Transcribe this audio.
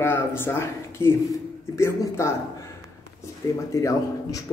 Para avisar que me perguntaram se tem material disponível.